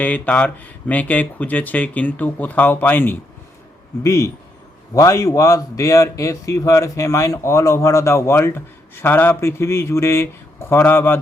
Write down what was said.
তার মেয়েকে খুঁজেছে, কিন্তু কোথাও পায়নি। B, why was there a severe famine all over the world? সারা পৃথিবী জুড়ে খরা বা